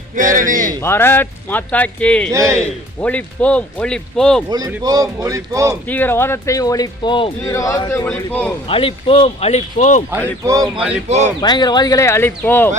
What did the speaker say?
பேரணி. பாரத் மாதா கி. ஜெய். ஒழிப்போம், ஒழிப்போம். ஒழிப்போம், ஒழிப்போம். தீவிரவாதத்தை ஒழிப்போம். தீவிரவாதத்தை ஒழிப்போம். அழிப்போம், அழிப்போம். அழிப்போம், அழிப்போம். பயங்கரவாதிகளை அழிப்போம்.